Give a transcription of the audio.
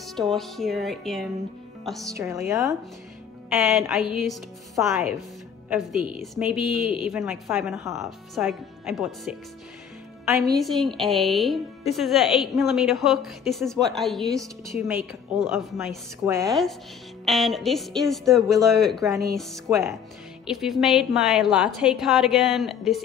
Store here in Australia, and I used 5 of these, maybe even like 5.5. So I bought 6. I'm using this is a 8mm hook. This is what I used to make all of my squares. And this is the Willow Granny Square. If you've made my latte cardigan, this